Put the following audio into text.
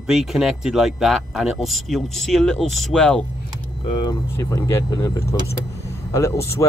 Be connected like that, and you'll see a little swell. See if I can get a little bit closer. A little swell.